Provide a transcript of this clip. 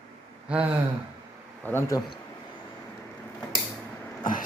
아, 바람 좀.